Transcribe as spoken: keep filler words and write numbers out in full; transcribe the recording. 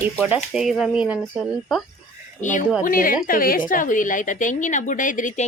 ಈ ಪೊಡಸ್ ತೆಗೆಯುವ ಮೀನನ್ನು ಸ್ವಲ್ಪ ಈ ಉಪ್ಪು ನೀರು ಎಂತ ವೇಸ್ಟ್ ಆಗುದಿಲ್ಲ ಆಯ್ತಾ? ತೆಂಗಿನ ಬುಡ ಇದ್ರೆ.